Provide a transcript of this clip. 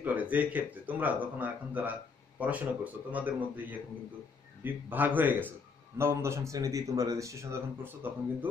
যে ক্ষেত্রে তোমরা যখন এখন যারা পড়াশোনা করছো তোমাদের মধ্যেই এখন কিন্তু ভাগ হয়ে গেছে। নবম দশম শ্রেণীতেই তোমরা রেজিস্ট্রেশন যখন করছো তখন কিন্তু।